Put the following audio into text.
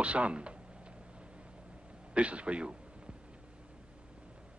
Son, this is for you.